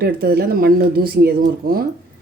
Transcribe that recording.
எடுத்ததில் அந்த மண் தூசிங்க எதுவும் இருக்கும்.